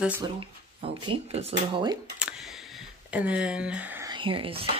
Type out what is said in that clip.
This little hallway. And then here is